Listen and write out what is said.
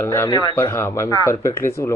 आम्ही परफेक्टलीच.